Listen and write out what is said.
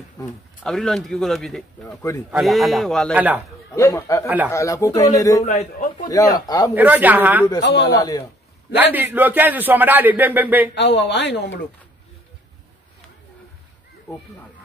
A biri lɔn jigi ko la bi de. Kodi. Ala, Ala. Walayi. Ala. Ala. Ala ko ka ɲi de. Ya, a mɔgɔ Yɔrɔ jan han. Bolo bɛɛ suma la le yan. Yandi le 15 sɔgɔmada le gbɛngbɛngbɛn. Awɔ, an ye ɲɔgɔn bolo.